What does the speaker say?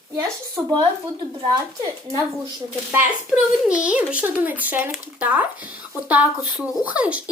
Я ще з собою буду брати навушники безпровідні. Ви що думаєте, що я не крута? Отак от слухаєш.